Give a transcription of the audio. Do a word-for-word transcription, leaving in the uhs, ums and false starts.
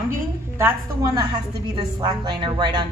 That's the one that has to be the slack liner right on.